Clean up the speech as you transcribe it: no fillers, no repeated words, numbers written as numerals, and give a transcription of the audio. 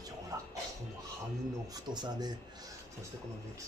ほら、このハムの太さね。そしてこのメキシ